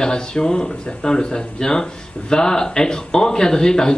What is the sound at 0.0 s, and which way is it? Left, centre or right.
Speech, centre.